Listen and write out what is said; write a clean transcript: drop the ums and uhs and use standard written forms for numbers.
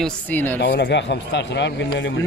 60000. عطاونا فيها 15000 قلنا لهم.